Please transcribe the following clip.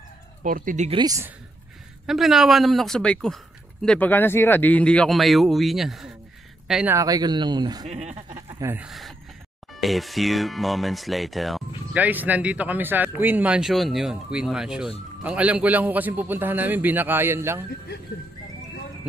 40 degrees. Siyempre naawa naman ako sa bike ko. Hindi, pagka nasira, di hindi ako maiuwi niyan. Eh, inaakay ko na lang muna. Yan. A few moments later. Guys, nandito kami sa Queen Mansion. Yun, Queen Mansion. Ang alam ko lang ho kasi pupuntahan namin, Binakayan lang.